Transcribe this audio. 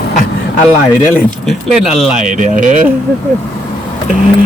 อะไรเนี่ยเล่นเล่นอะไรเนี่ยเออ